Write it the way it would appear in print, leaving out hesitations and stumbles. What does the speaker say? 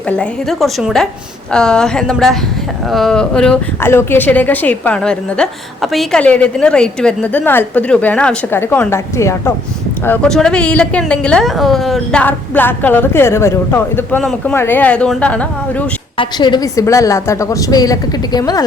അല്ലേ, ഇത് കുറച്ചും കൂടെ നമ്മുടെ ഒരു അലോക്കേഷ്യയുടെയൊക്കെ ഷേപ്പാണ് വരുന്നത്. അപ്പോൾ ഈ കലേഡിയത്തിന് റേറ്റ് വരുന്നത് 40 രൂപയാണ്. ആവശ്യക്കാർ കോൺടാക്ട് ചെയ്യാം കേട്ടോ. കുറച്ചും കൂടെ വെയിലൊക്കെ ഉണ്ടെങ്കിൽ dark black colour കയറി വരും കേട്ടോ. ഇതിപ്പോൾ നമുക്ക് മഴയായതുകൊണ്ടാണ് ആ ഒരു black shade visible അല്ലാത്ത കേട്ടോ. കുറച്ച് വെയിലൊക്കെ കിട്ടിക്കഴിയുമ്പോൾ നല്ല